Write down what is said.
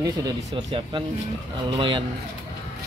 Ini sudah dipersiapkan lumayan.